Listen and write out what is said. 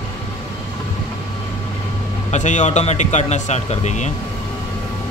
अच्छा, ये ऑटोमेटिक काटना स्टार्ट कर देगी।